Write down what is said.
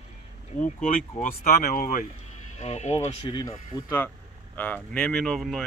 Ukoliko ostane ova širina puta, neminovno